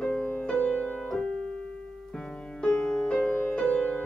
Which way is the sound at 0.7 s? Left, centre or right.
Centre.